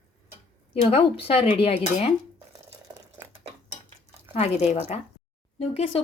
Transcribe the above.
ಇವಾಗ ಉಪ್ಸಾರು ರೆಡಿಯಾಗಿದೆ. ಆಗಿದೆ. ಇವಾಗ ನುಗ್ಗೆ ಸೊಪ್ಪು.